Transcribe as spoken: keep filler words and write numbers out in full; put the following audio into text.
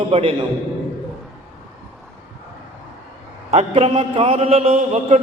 బడెను. అక్రమకారులలో ఒకడు.